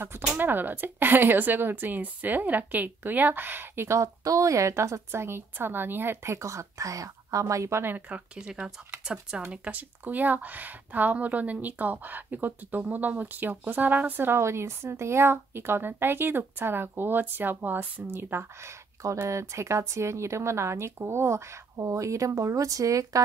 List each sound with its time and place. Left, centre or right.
0.4 s speech: right
7.8 s speech: right
8.4 s speech: centre; by 23.2 s right